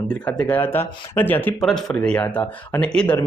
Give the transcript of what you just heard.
મંદિર ખાતે ગયા હતા અને ત્યાંથી પરત ફરી રહ્યા હતા અને એ દરમિયાન.